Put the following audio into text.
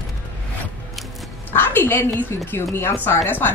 I be letting these people kill me. I'm sorry. That's why.